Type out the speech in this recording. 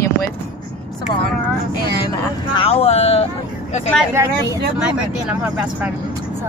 I'm with Saran and Hawa. Okay, it's my birthday. It's my birthday and I'm her best friend. So.